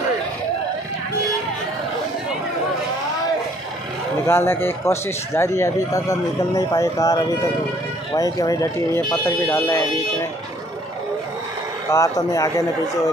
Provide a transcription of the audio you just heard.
निकालने की कोशिश जारी है, अभी तक निकल नहीं पाई कार, अभी तक वहीं के वहीं डटी हुई है। पत्थर भी डाल रहे हैं बीच में, कार तो नहीं आगे न पीछे।